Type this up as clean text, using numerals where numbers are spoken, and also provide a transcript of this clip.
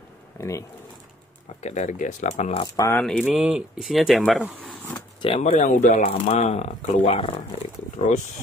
Ini paket dari GS88. Ini isinya chamber yang udah lama keluar gitu. Terus